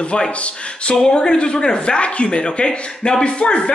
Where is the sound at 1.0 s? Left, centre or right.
Left.